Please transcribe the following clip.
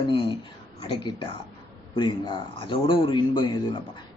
அடக்கிட்டா, புரியுதுங்களா? அதை விட ஒரு இன்பம் எதுவும் இல்லைப்பா.